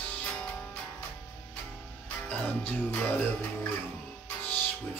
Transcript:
And do whatever you will with.